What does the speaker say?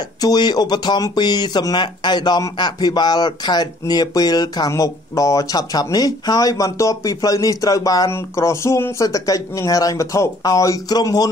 ជួយឧបត្ថម្ភពីសំណាក់ឯកឧត្តមអភិបាលខេត្តនាពេលខាងមុខដ៏ឆាប់ៗនេះ ហើយបន្ទាប់ពីផ្លូវនេះត្រូវបានក្រសួងសេដ្ឋកិច្ចនិងហិរញ្ញវត្ថុឲ្យក្រុមហ៊ុន។